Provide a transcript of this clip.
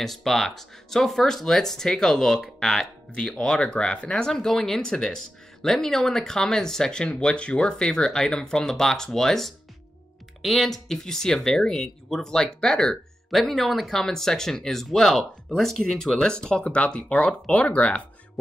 This box. So first, let's take a look at the autograph. And as I'm going into this, let me know in the comments section what your favorite item from the box was. And if you see a variant you would have liked better, let me know in the comments section as well. But let's get into it. Let's talk about the autograph.